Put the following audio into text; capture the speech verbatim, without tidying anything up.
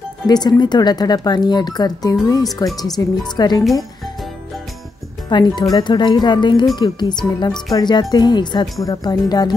बेसन में थोड़ा थोड़ा पानी ऐड करते हुए इसको अच्छे से मिक्स करेंगे। पानी थोड़ा थोड़ा ही डालेंगे क्योंकि इसमें लम्स पड़ जाते हैं एक साथ पूरा पानी डालने।